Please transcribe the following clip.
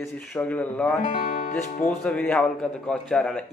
You struggle a lot. Just pause the video, have a look at the chord chart, and the